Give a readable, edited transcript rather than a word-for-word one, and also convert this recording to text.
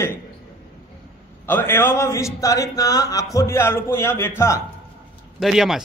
હવે એવામાં 20 તારીખના આખો દી આ લોકો અહીંયા બેઠા દરિયામાં.